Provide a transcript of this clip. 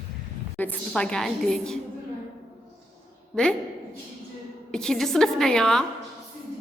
Evet, sınıfa geldik. Ne? İkinci sınıf ne ya?